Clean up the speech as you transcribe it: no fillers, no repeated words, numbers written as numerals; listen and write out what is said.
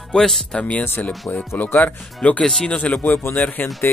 Pues también se le puede colocar. Lo que sí no se le puede poner, gente,